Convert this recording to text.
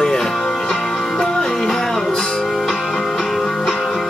Yeah. My house.